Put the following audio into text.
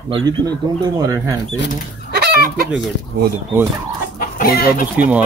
लगी तो नहीं, तुम तो हमारे हैं तुमको झगड़े वो देखो, अब उसकी माँ।